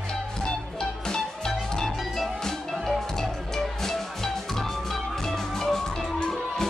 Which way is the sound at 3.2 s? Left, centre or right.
Centre.